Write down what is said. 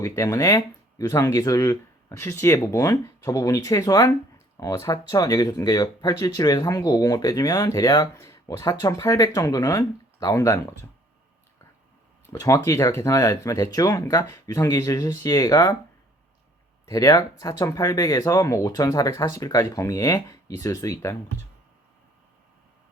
때문에 유상기술 실시의 부분, 저 부분이 최소한 4000, 여기서 그러니까 8775에서 3950을 빼주면 대략 뭐 4800 정도는 나온다는 거죠. 뭐 정확히 제가 계산하지 않았지만 대충 그러니까 유상기술 실시예가 대략 4800에서 뭐 5441까지 범위에 있을 수 있다는 거죠.